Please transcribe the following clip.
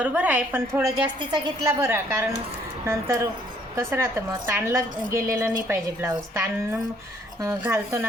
बरोबर आहे, पण थोडं जास्तीचा घेतला बरा, कारण नंतर कसं राहतं मग ताणलं गेलेलं नाही पाहिजे ब्लाऊज. ताणून घालतो ना.